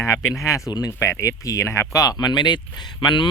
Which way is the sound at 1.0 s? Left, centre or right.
Left.